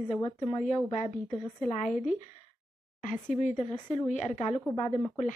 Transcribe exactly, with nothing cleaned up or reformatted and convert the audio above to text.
زودت مية وبقى بيتغسل عادي. هسيبه يتغسل وارجع لكم بعد ما كل.